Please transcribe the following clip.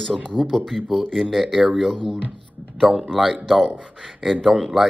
It's a group of people in that area who don't like Dolph and don't like